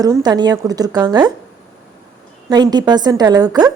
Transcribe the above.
Room தனியாக கொடுத்துருக்காங்க. 90% அளவுக்கு.